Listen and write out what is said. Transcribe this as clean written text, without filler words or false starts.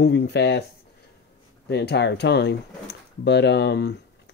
Moving fast the entire time. But